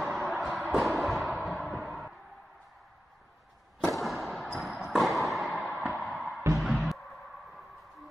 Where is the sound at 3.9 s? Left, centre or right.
Centre.